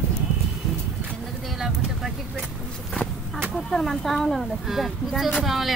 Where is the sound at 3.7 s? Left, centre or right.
Centre.